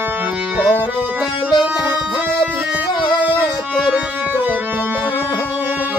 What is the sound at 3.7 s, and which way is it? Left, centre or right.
Music, centre.